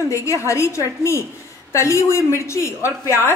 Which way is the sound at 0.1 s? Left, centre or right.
Left.